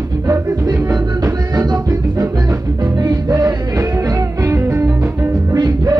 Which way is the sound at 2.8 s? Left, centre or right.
Right.